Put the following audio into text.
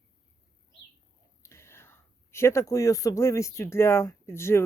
Ще такою особливістю для підживлення.